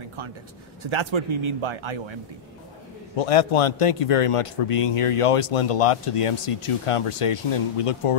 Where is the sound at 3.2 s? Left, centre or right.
Left.